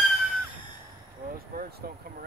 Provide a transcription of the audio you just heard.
Well, those birds don't come around.